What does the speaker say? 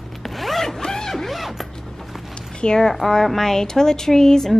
Here are my toiletries.